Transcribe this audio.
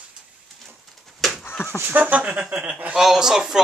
Oh, what's up,